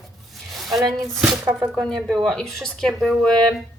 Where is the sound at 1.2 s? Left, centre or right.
Centre.